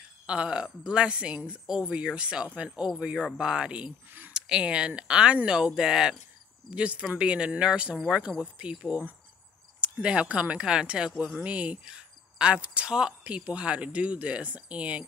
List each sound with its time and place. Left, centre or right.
0.3 s speech: centre